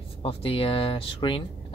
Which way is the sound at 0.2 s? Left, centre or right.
Left.